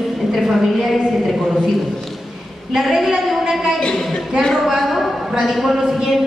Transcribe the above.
Entre familiares y entre conocidos. La regla de una calle que han robado radicó en lo siguiente.